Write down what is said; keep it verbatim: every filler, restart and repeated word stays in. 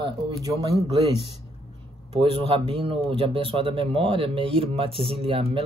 O idioma inglês, pois o rabino de abençoada memória, Meir Matziliah.